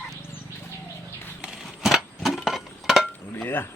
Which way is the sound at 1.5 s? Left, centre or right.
Centre.